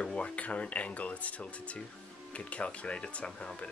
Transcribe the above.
What current angle it's tilted to. Could calculate it somehow, but